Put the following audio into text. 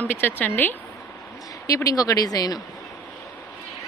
పంపించవచ్చండి. ఇప్పుడు ఇంకొక డిజైన్.